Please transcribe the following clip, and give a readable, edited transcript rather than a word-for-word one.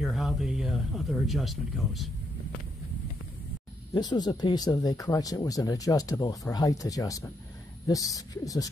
Here how the other adjustment goes. This was a piece of the crutch that was an adjustable for height adjustment. This is a